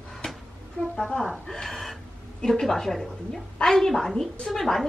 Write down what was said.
풀었다가 이렇게 마셔야 되거든요. 빨리 많이, 숨을 많이.